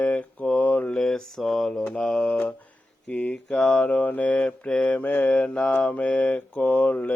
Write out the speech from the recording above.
করলে ছলনা? কি কারণে প্রেমের নামে করলে?